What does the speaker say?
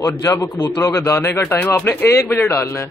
और जब कबूतरों के दाने का टाइम आपने 1 बजे डालना है।